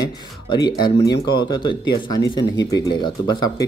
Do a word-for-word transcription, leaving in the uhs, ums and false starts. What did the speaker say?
और ये एल्युमिनियम का होता है तो इतनी आसानी से नहीं पिघलेगा। तो बस आपको।